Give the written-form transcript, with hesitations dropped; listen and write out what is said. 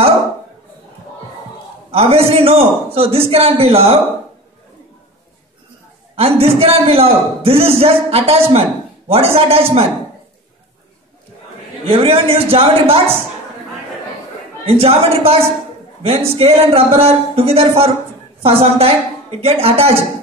Love? Obviously no. So this cannot be love. And this cannot be love. This is just attachment. What is attachment? Everyone use geometry box? In geometry box, when scale and rubber are together for some time, it get attached.